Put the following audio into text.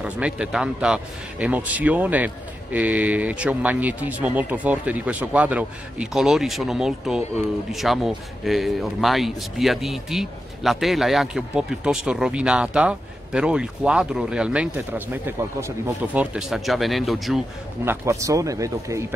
Trasmette tanta emozione e c'è un magnetismo molto forte di questo quadro, i colori sono molto diciamo ormai sbiaditi, la tela è anche un po' piuttosto rovinata, però il quadro realmente trasmette qualcosa di molto forte. Sta già venendo giù un acquazzone, vedo che i